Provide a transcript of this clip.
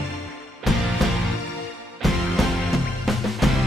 (no speech)